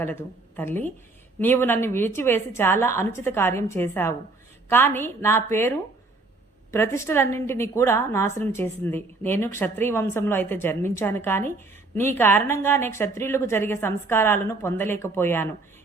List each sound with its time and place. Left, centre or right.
0.0 s a woman's voice: centre